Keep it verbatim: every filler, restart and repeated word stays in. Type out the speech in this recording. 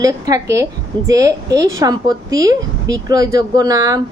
উল্লেখ থাকে যে এই সম্পত্তি বিক্রয়যোগ্য না।